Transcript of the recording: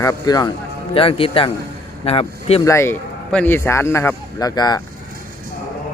ครับพี่น้องกำลังติดตั้งนะครับทีมไล่เพื่อนอีสานนะครับ แล้วก็